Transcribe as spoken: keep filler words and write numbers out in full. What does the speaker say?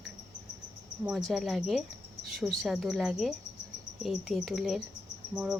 মজা লাগে, সুস্বাদু লাগে এই তেঁতুলের মোরব্বা।